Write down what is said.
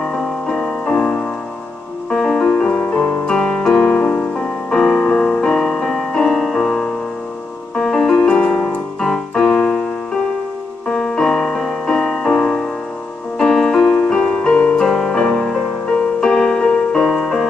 (no speech)